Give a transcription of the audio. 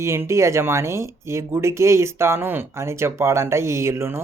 ఈ ఇంటి యజమాని ఈ గుడికే ఇస్తాను అని చెప్పాడంట ఈ ఇల్లును.